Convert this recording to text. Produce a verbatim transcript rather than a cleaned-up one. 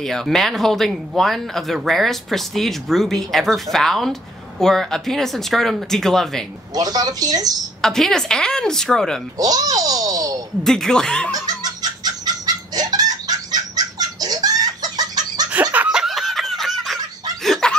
Man holding one of the rarest prestige ruby ever found, or a penis and scrotum degloving. What about a penis? A penis and scrotum. Oh! Degloving.